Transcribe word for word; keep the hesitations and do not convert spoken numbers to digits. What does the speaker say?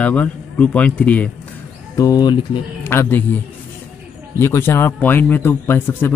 बराबर two point three है, तो लिख ले। आप देखिए ये क्वेश्चन हमारा पॉइंट में, तो सबसे।